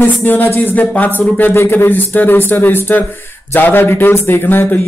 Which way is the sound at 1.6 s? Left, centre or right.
Left.